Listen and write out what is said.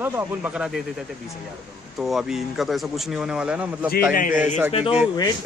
तो अपन बकरा दे देते थे 20,000 रुपये में। तो अभी इनका तो ऐसा कुछ नहीं होने वाला है ना, मतलब टाइम पे ऐसा तो वेट।